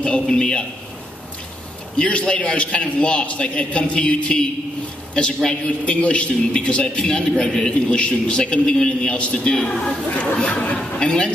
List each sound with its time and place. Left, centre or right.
0.0 s a man's voice: left
2.0 s a man's voice: left
7.7 s a man's voice: left
10.2 s speech: left
10.8 s a man's voice: left